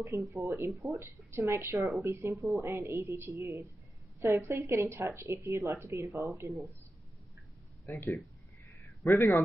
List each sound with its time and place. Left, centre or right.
0.3 s a woman's voice: right
7.8 s a man's voice: left